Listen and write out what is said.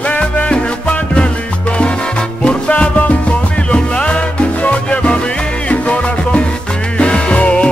Le dejé un pañuelito bordado con hilo blanco, lleva mi corazoncito.